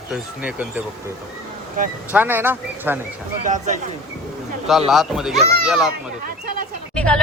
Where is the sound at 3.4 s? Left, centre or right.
Right.